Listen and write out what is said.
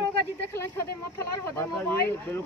जी देखलन होदे मफलर होदे मोबाइल।